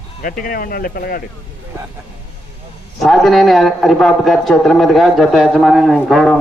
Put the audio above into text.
గట్టిగానే ఉన్నాడు పిల్లగాడు. సాధినేని హరిబాబు గారి చేతుల మీదుగా జత యజమాని గౌరవం.